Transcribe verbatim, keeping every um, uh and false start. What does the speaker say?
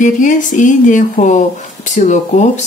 Ελιές ήδη έχω ψιλοκόψει.